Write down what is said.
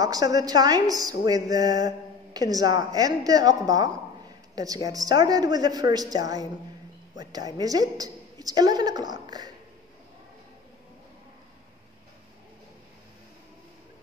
Of the times with Kenza and Okba. Let's get started with the first time. What time is it? It's 11 o'clock.